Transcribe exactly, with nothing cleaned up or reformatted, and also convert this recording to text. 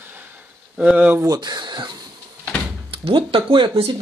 Э, вот. Вот такой относительно.